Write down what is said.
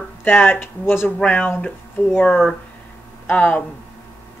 That was around for